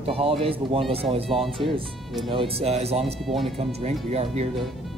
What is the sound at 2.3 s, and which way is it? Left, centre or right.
Speech, right.